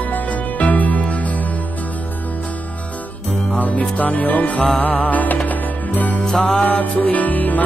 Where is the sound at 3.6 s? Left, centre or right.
Left.